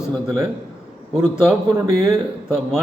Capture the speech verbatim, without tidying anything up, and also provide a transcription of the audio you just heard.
வசனத்தில் ஒரு தகப்பனுடைய த.